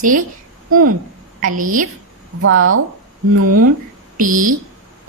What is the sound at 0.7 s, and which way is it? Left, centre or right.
Speech, right.